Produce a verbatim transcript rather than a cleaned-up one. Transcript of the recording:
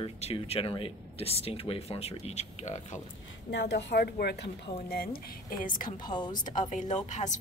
To generate distinct waveforms for each uh, color. Now the hardware component is composed of a low-pass